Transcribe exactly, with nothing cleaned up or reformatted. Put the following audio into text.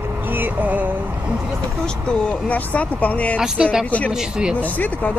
И э, интересно то, что наш сад наполняется... А что такое Ночь света? Ночь света, когда